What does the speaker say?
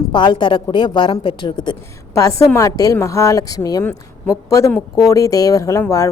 பால் தரக்கூடிய வரம் பெற்றிருக்குது. பசுமாட்டில் மகாலட்சுமியும் 30 முக்கோடி தேவர்களும்.